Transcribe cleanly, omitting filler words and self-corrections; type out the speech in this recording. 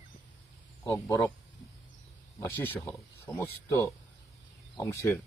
ককবরকবাসী সহ সমস্ত অংশের।